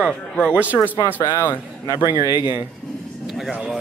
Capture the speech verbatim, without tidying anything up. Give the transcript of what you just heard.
Bro, bro, what's your response for Allen? And I bring your A game. I got a lot.